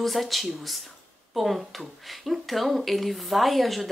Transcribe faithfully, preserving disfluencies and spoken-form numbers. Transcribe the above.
Ativos. Ponto. Então, ele vai ajudar.